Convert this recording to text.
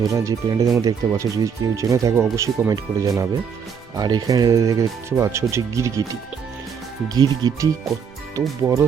যে প্যান্ডেল তোমরা দেখতে পাচ্ছ, যদি কেউ জেনে থাকো অবশ্যই কমেন্ট করে জানাবে। আর এখানে দেখতে পাচ্ছ যে গিরগিটি, গিরগিটি কত বড়।